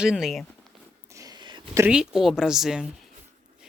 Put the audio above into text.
Три образи.